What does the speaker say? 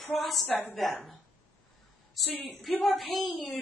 Prospect them. So people are paying you.